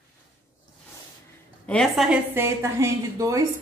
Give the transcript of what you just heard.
Essa receita rende 2